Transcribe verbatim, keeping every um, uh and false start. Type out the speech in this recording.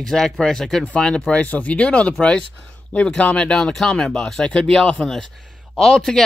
Exact price. I couldn't find the price, so if you do know the price, leave a comment down in the comment box. I could be off on this. Altogether,